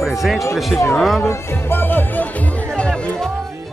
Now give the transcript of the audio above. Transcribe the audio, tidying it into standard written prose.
Presente, prestigiando.